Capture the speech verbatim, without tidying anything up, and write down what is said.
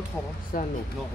Ça non. Non.